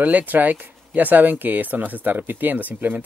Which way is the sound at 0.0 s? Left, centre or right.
Right.